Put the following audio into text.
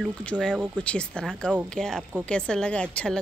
Look जो है वो कुछ इस तरह का हो गया। आपको कैसा लगा? अच्छा लगा।